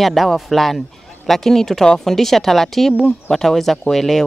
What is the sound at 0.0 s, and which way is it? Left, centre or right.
Speech, centre.